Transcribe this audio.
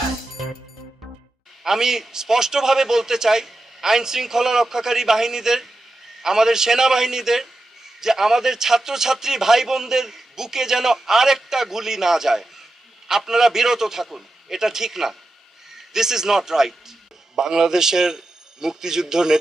আমি স্পষ্টভাবে বলতে চাই আইন শৃঙ্খলা রক্ষাকারী বাহিনীদের, আমাদের সেনাবাহিনীদের, যে আমাদের ছাত্রছাত্রী ভাই বোনদের বুকে যেন আরেকটা গুলি না যায়, আপনারা বিরত থাকুন, এটা ঠিক না। This is not right. বাংলাদেশের মুক্তিযুদ্ধ।